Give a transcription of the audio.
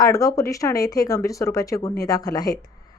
Adgaon police Thane येथे गंभीर स्वरूपाचे गुन्हे दाखल आहेत.